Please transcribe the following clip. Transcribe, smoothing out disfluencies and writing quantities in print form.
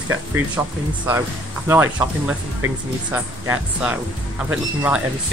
To get food shopping, so I've no like shopping list and things I need to get, so I'm like looking right every